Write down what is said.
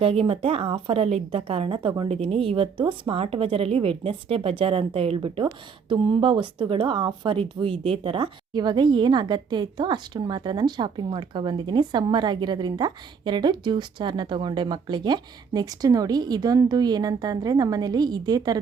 ಹಾಗಾಗಿ ಮತ್ತು ಆಫರಲ್ಲಿದ್ದ ಕಾರಣ ತೊಗೊಂಡಿದ್ದೀನಿ. ಇವತ್ತು ಸ್ಮಾರ್ಟ್ ಬಜಾರಲ್ಲಿ ವೆಡ್ನೆಸ್ಡೇ ಬಜಾರ್ ಅಂತ ಹೇಳ್ಬಿಟ್ಟು ತುಂಬ ವಸ್ತುಗಳು ಆಫರ್ ಇದ್ವು ಇದೇ ಥರ. ಇವಾಗ ಏನು ಅಗತ್ಯ ಇತ್ತೋ ಅಷ್ಟನ್ನು ಮಾತ್ರ ನಾನು ಶಾಪಿಂಗ್ ಮಾಡ್ಕೊ ಬಂದಿದ್ದೀನಿ. ಸಮ್ಮರ್ ಆಗಿರೋದ್ರಿಂದ ಎರಡು ಜ್ಯೂಸ್ ಜಾರ್ನ ತೊಗೊಂಡೆ ಮಕ್ಕಳಿಗೆ. ನೆಕ್ಸ್ಟ್ ನೋಡಿ, ಇದೊಂದು ಏನಂತ ಅಂದರೆ ನಮ್ಮನೇಲಿ ಇದೇ ಥರದ್ದು.